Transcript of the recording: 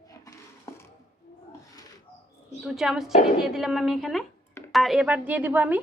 2 চামচ চিনি দিয়ে দিলাম আমি এখানে। আর এবার দিয়ে দিব আমি।